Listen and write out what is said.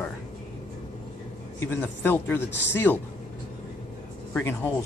Even the filter that's sealed, freaking holes.